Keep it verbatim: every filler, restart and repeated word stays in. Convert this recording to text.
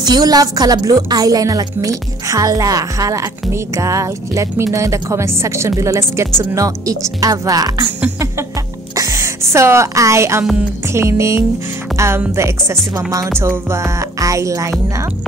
If you love color blue eyeliner like me, holla, holla at me, girl. Let me know in the comment section below. Let's get to know each other. So I am cleaning um, the excessive amount of uh, eyeliner.